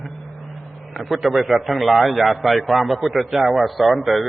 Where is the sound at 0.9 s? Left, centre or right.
Centre.